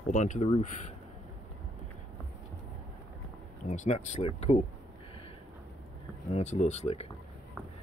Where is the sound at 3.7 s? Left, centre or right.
Left.